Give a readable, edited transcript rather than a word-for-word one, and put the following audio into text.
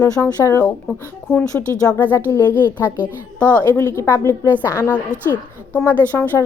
সংসারে খুনসুটি ঝগড়াঝাটি লেগেই থাকে, তো এগুলি কি পাবলিক প্লেসে আনা উচিত? তোমাদের সংসার।